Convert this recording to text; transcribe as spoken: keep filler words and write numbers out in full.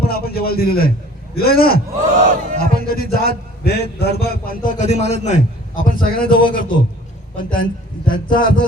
पण आपण जेवायला दिलेलं आहे. दिलंय ना? आपण कधी जात, भेद, धर्म, पंथ कधी मानत नाही. आपण सगळ्यांना जवळ करतो. पण त्यां- त्याचा अर्थ.